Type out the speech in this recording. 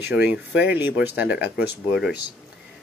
Ensuring fair labor standard across borders.